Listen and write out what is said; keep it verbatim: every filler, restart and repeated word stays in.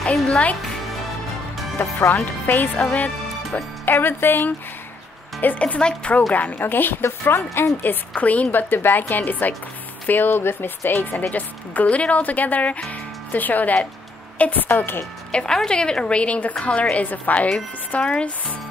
I like the front face of it, but everything is, it's like programming, okay? The front end is clean, but the back end is like filled with mistakes, and they just glued it all together to show that it's okay. If I were to give it a rating, the color is a five stars.